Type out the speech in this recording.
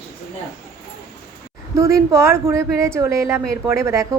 দুদিন পর ঘুরে ফিরে চলে এলাম। এরপরে দেখো।